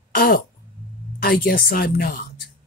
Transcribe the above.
Oh, I guess I'm not.